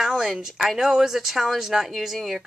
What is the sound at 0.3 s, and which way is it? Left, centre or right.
Speech, centre.